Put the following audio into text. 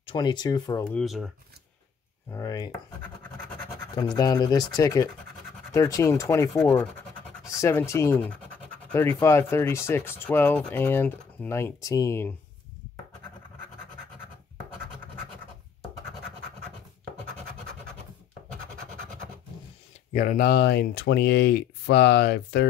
22 for a loser. All right. Comes down to this ticket. 13, 24, 17, 35, 36, 12, and 19. You got a 9, 28, 5, 30.